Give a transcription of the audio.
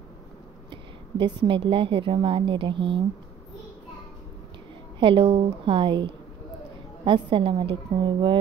बिस्मिल्लाहिर्रहमानिर्रहीम। हेलो, हाय, अस्सलाम वालेकुम।